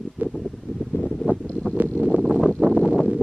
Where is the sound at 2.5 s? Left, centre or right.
Centre.